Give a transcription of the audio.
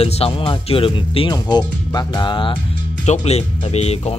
Lên sóng chưa được một tiếng đồng hồ bác đã chốt liền, tại vì con.